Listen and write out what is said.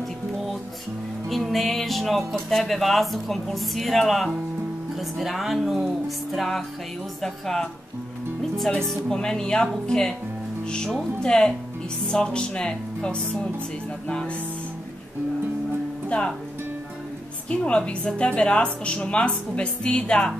Ti put i nežno oko tebe vazduhom pulsirala kroz granu straha i uzdaha. Nicale su po meni jabuke, žute i sočne kao sunce iznad nas. Da, skinula bih za tebe raskošnu masku bez stida.